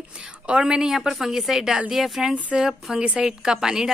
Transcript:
और मैंने यहाँ पर फंगिसाइड डाल दिया है फ्रेंड्स, फंगिसाइड का पानी।